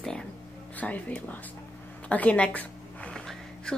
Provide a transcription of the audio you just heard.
Sorry for your loss. Okay, next. So.